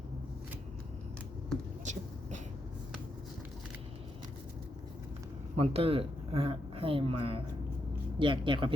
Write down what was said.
Monster นะฮะให้มา แยกประเภ